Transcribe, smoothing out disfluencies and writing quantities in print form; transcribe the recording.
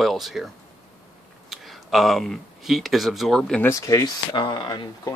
Oils here. Heat is absorbed in this case. I'm going